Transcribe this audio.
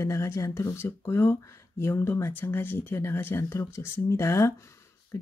튀어나가지 않도록 적고요. 2형도 마찬가지 튀어나가지 않도록 적습니다.